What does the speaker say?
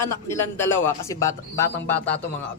Anak nilang dalawa kasi batang-bata to mga.